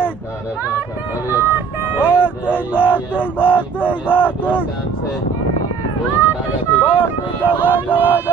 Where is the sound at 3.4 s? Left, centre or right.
Left.